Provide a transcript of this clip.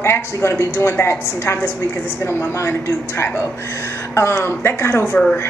Actually going to be doing that sometime this week because it's been on my mind to do Tae Bo. That got over